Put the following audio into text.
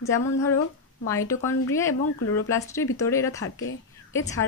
যেমন ধরো মাইটোকন্ড্রিয়া এবং ক্লোরোপ্লাস্টের ভিতরে এরা থাকে। এছাড়া।